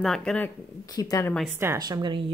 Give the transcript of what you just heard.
Not going to keep that in my stash. I'm going to